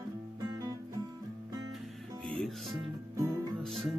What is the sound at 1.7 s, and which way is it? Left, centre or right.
Music, centre.